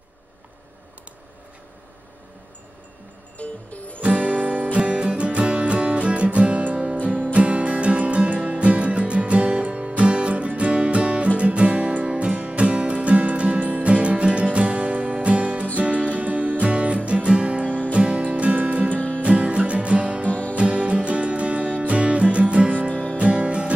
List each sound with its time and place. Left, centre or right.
3.3 s music: left
4.0 s music: right
13.8 s music: right
17.6 s music: left
17.9 s music: right
18.9 s music: left
19.2 s music: right
20.2 s music: left
20.5 s music: right